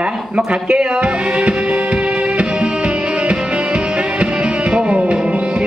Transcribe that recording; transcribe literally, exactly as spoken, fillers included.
한번 갈게요. 오.